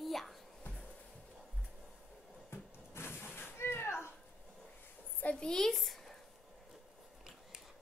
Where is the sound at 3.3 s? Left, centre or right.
Left.